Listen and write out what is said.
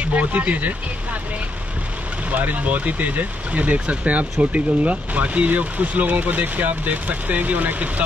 बहुत ही तेज है बारिश, बहुत ही तेज है। ये देख सकते हैं आप छोटी गंगा। बाकी ये कुछ लोगों को देख के आप देख सकते हैं कि उन्हें कितना।